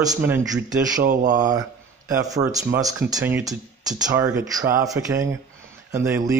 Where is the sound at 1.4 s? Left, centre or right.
Centre.